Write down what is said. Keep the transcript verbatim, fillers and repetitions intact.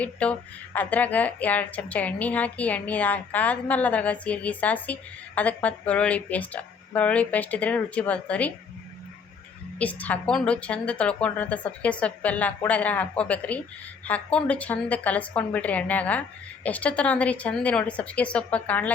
ಇಟ್ಟು ಅದ್ರಾಗ ಎರಡು ಚಮಚ ಎಣ್ಣೆ ಹಾಕಿ, ಎಣ್ಣೆ ಹಾಕಾದ್ಮೇಲೆ ಅದ್ರಾಗ ಜೀರ್ಗೆ ಸಾಸ್ವೆ, ಅದಕ್ಕೆ ಮತ್ತು ಬೆಳ್ಳುಳ್ಳಿ ಪೇಸ್ಟ್, ಬೆಳ್ಳುಳ್ಳಿ ಪೇಸ್ಟ್ ಇದ್ರೆ ರುಚಿ ಬರ್ತದೆ ರೀ. ಇಷ್ಟು ಹಾಕ್ಕೊಂಡು ಚಂದ ತೊಳ್ಕೊಂಡ್ರಂಥ ಸಬ್ಸಿಗೆ ಸೊಪ್ಪೆಲ್ಲ ಕೂಡ ಅದ್ರಾಗ ಹಾಕ್ಕೋಬೇಕು ರೀ. ಹಾಕ್ಕೊಂಡು ಚಂದ ಕಲಸ್ಕೊಂಡು ಬಿಡ್ರಿ ಎಣ್ಣೆಯಾಗ. ಎಷ್ಟೊತ್ತರ ಅಂದ್ರೆ ಚಂದ ನೋಡಿರಿ ಸಬ್ಸಿಗೆ ಸೊಪ್ಪು ಕಾಣ್ಲ.